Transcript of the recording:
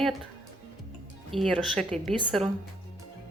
І розшитий бісером.